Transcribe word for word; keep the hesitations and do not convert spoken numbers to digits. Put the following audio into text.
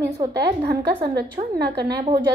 Means होता है धन का संरक्षण न करना है, बहुत ज़्यादा।